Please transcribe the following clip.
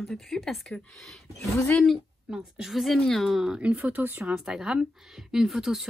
Un peu plus parce que je vous ai mis, mince, je vous ai mis une photo sur Instagram, une photo sur